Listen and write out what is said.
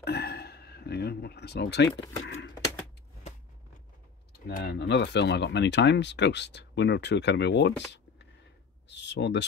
There you go, that's an old tape. And then another film I got many times, Ghost, winner of 2 Academy Awards. Saw this